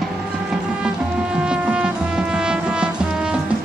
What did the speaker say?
(no speech)